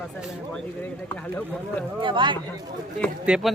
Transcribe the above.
ते पण.